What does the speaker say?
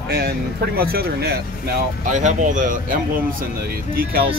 And pretty much other than that, now I have all the emblems and the decals.